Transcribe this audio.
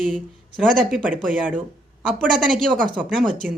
స్పృహ తప్పి పడిపోయాడు. అప్పుడు అతనికి ఒక స్వప్నం వచ్చింది.